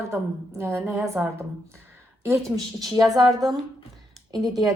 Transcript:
Nə yazardım? 72 yazardım. İndi deyəcəm.